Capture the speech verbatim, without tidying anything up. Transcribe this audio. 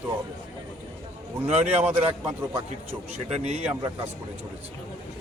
হবে। উন্নয়নই আমাদের একমাত্র পাখির চোখ, সেটা নিয়েই আমরা কাজ করে চলেছি।